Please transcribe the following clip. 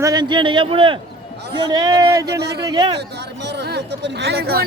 सगळ्यांनी झेंडे घ्या पुढे, झेंडे झेंडे तिकडे घ्या. लोक पण गेला का?